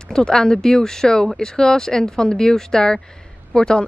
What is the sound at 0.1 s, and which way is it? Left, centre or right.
A woman's voice, centre.